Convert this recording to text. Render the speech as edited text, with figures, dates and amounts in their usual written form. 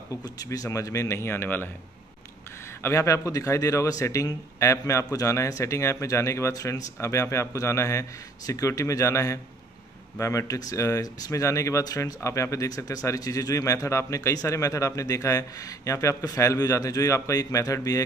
आपको कुछ भी समझ में नहीं आने वाला है। अब यहाँ पे आपको दिखाई दे रहा होगा सेटिंग ऐप में आपको जाना है। सेटिंग ऐप में जाने के बाद फ्रेंड्स अब यहाँ पे आपको जाना है सिक्योरिटी में जाना है, बायोमेट्रिक्स। इसमें जाने के बाद फ्रेंड्स आप यहाँ पे देख सकते हैं सारी चीज़ें। जो ये मेथड आपने कई सारे मेथड आपने देखा है, यहाँ पे आपके फेल भी हो जाते हैं। जो ये आपका एक मेथड भी है।